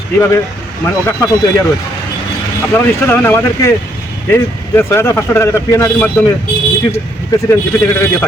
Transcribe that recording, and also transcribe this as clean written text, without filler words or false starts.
এইভাবে মানে অগাস্ট মাস পর্যন্ত এরিয়া রয়েছে। আপনারা নিশ্চয় জানেন, আমাদেরকে এই যে 6500 টাকা যেটা পিএনআরডির মাধ্যমে GP president, GP secretary দিয়ে থাকে।